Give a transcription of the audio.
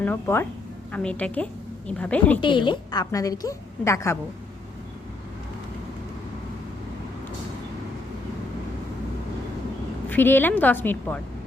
পর আমি এটাকে এভাবে ফুটে এলে আপনাদেরকে দেখাবো। ফিরে এলাম 10 মিনিট পর।